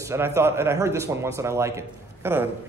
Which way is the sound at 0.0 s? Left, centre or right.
Centre.